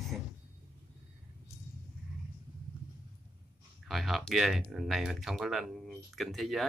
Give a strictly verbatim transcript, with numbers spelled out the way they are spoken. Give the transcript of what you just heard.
Hồi hộp ghê, lần này mình không có lên kênh thế giới.